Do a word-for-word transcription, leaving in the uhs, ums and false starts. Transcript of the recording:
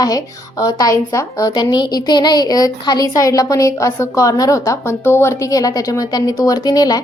आहे अ, ताईंचा. अ, त्यांनी इथे ना अ, खाली साईडला पण एक असं कॉर्नर होता, पण तो वरती केला, त्याच्यामुळे त्यांनी तो वरती नेलाय.